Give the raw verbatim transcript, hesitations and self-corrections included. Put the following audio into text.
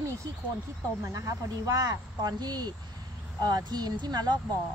มีขี้โคลนขี้ตมอะนะคะ พอดีว่าตอนที่ ทีมที่มาลอกบ่อ